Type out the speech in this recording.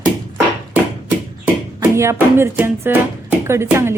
आणि या पण मिरच्यांचं कढी चांगली.